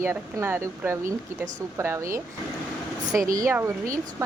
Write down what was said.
இறக்குனாரு பிரவீன் கிட்ட சூப்பராகவே. சரி, அவர் ரீல்ஸ்.